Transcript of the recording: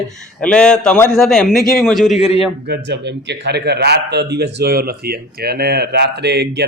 એટલે તમારી સાથે એમને કેવી મજૂરી કરી છે? ગજબ, એમ કે ખરેખર રાત દિવસ જોયો નથી એમ કે, અને રાત્રે 11.